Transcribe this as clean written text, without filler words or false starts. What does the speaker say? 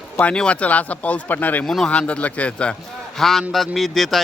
पाणी वाचल असा पाऊस पडणार आहे, म्हणून हा अंदाज लक्षात यायचा. हा अंदाज मी देत आहे.